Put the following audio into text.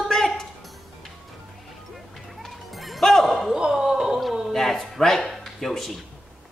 Bit. Boom! Whoa! That's right, Yoshi.